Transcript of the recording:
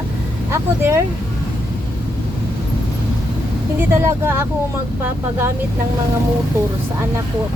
Ako there, hindi talaga ako magpapagamit ng mga motor sa anak ko.